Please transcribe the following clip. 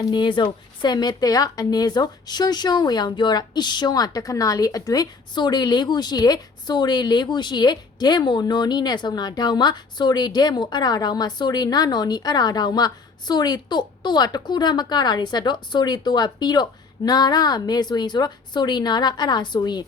အနည်းဆုံးဆယ်မဲတဲ့အနည်းဆုံးရွှွန်းရွှွန်းဝေအောင်ပြောတာအရွှွန်းကတခဏလေးအတွင်းဆိုရီလေးခုရှိတယ်ဆိုရီလေးခုရှိတယ်ဒဲမိုနော်နီနဲ့ဆုံးတာတောင်မှဆိုရီဒဲမိုအဲ့ဒါတောင်မှဆိုရီနနော်နီအဲ့ဒါတောင်မှဆိုရီတို့တို့ကတခုတည်းမကတာတွေဆက်တော့ဆိုရီတို့ကပြီးတော့နာရမဲဆိုရင်ဆိုတော့ဆိုရီနာရအဲ့ဒါဆိုရင်။